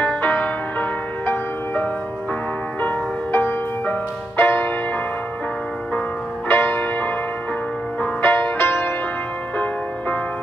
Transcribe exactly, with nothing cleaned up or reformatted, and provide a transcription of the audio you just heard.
(no speech)